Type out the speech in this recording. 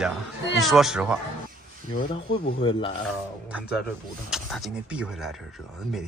你说实话，你说他会不会来啊？我们在这堵他。他今天必会来这儿，知道吗？每天。